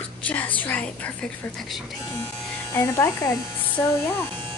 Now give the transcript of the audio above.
Just right, perfect for picture taking. And a bike ride. So yeah.